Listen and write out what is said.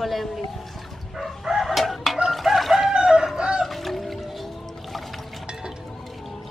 Lemli.